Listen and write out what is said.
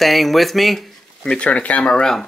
Staying with me. Let me turn the camera around.